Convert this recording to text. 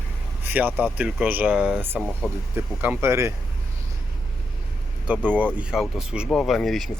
Fiata, tylko że samochody typu kampery. To było ich auto służbowe. Mieliśmy